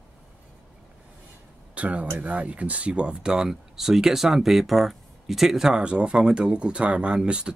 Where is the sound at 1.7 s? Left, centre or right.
Right.